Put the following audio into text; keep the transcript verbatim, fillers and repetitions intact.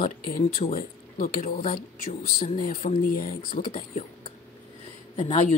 Cut into it. Look at all that juice in there from the eggs. Look at that yolk. And now you